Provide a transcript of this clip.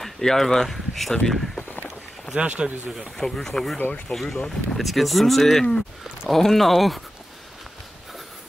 Egal, war stabil. Sehr stabil sogar. Stabil, stabil, stabil. Jetzt geht's zum See. Oh no.